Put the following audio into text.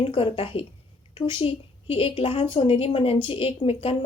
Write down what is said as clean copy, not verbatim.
करत आहे. ठुशी ही एक लहान सोनेरी मण्यांची एकमेकांमध्ये.